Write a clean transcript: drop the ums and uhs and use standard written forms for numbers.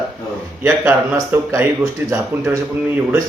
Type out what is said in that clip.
या कारणास्तव काही गोष्टी झाकून ठेवायच्या, पण मी एवढंच.